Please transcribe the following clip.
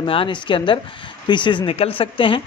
दरमियान इसके अंदर पीसेस निकल सकते हैं।